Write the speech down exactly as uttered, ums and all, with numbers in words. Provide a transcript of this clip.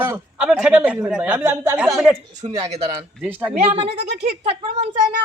আপনার ঠেকান নাকি ভাই? আমি আমি আমি এক মিনিট শুনি আগে, দাঁড়ান। জিনিসটা আগে মেয়ে মানে দেখলে ঠিক থাকবার মন চায় না।